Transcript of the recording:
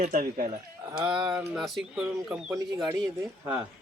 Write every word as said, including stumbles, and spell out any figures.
येता विकायला? हा नाशिकवरून कंपनीची गाडी येते. हा.